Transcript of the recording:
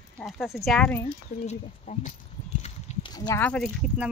रास्ता से जा रहे हैं, थोड़ी रास्ता है। यहाँ पर देखिए कितना।